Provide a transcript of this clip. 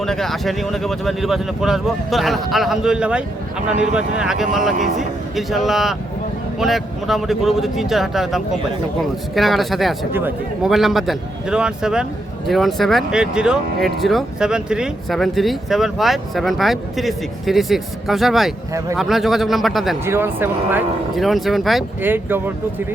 অনেকে আসেনি, অনেকে বলছে ভাই নির্বাচনে পরে আসবো। তো আলহামদুলিল্লাহ ভাই, আমরা নির্বাচনের আগে মাল্লা কিনছি, ইনশাল্লাহ অনেক মোটামুটি গরু প্রতি 3-4 হাজার টাকার দাম কম পাই। দাম কম হচ্ছে। কেনাকাটার সাথে আছে। জি ভাই, জি। মোবাইল নাম্বার দেন। 017 017 80 80 73 73 75 75 36। 36। কাউসার ভাই, হ্যাঁ ভাই। আপনার যোগাযোগ নাম্বারটা দেন। 0175 0175 8223।